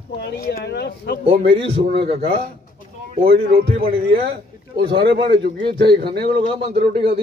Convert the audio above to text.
पानी आए दा सब। ओह् मेरी सुन काका, ओह् जेह्ड़ी रोटी बनी दी ऐ, ओह् सारे भांडे चुक्कियै इत्थै ही खन्ने कोल मंदर रोटी खाद्धी।